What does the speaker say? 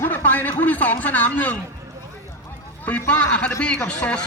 คู่ต่อไปในคู่ที่ 2 สนาม1ฟีฟ่าอะคาเดมี่กับโซ